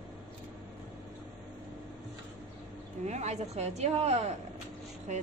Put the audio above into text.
تمام. عايزه تخيطيها.